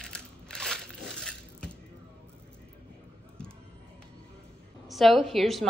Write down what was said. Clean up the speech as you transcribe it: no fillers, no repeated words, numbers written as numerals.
So here's